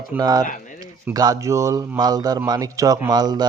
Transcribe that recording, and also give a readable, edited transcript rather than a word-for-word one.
আপনার গাজল, মালদার মানিকচক, মালদা।